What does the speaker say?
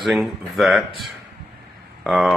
That.